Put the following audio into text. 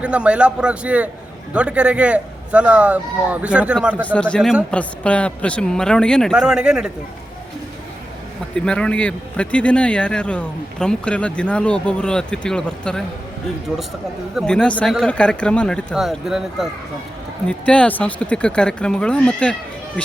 ಮೈಲಾಪುರಕ್ಷಿ ದೊಡ್ಡ ಕೆರೆಗೆ ಸಲ ವಿಸರ್ಜನೆ ಮಾಡ್ತಕ್ಕಂಥ ವಿಸರ್ಜನೆ ಮೆರವಣಿಗೆ ನಡೀತದೆ. ಮೆರವಣಿಗೆ ನಡೀತದೆ. ಮತ್ತು ಮೆರವಣಿಗೆ ಪ್ರತಿದಿನ ಯಾರ್ಯಾರು ಪ್ರಮುಖರೆಲ್ಲ ದಿನಾಲೂ ಒಬ್ಬೊಬ್ಬರು ಅತಿಥಿಗಳು ಬರ್ತಾರೆ. ಈಗ ಜೋಡಿಸ್ತಕ್ಕಂಥದ್ದು. ದಿನ ಸಾಯಂಕಾಲ ಕಾರ್ಯಕ್ರಮ ನಡೀತದೆ. ದಿನನಿತ್ಯ. ನಿತ್ಯ ಸಾಂಸ್ಕೃತಿಕ ಕಾರ್ಯಕ್ರಮಗಳು ಮತ್ತು.